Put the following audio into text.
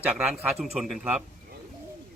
จากร้านค้าชุมชนกันครับ